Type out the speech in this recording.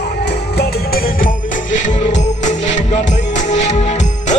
काली मेरी खाली भी रोकने का नहीं।